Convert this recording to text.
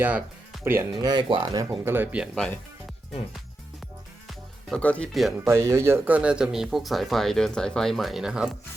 ยากเปลี่ยนง่ายกว่านะ ผมก็เลยเปลี่ยนไป แล้วก็ที่เปลี่ยนไปเยอะๆ ก็น่าจะมีพวกสายไฟเดินสายไฟใหม่นะครับ